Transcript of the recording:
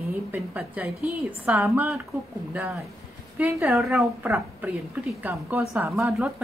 นี้เป็นปัจจัยที่สามารถควบคุมได้ เพียงแต่เราปรับเปลี่ยนพฤติกรรมก็สามารถลด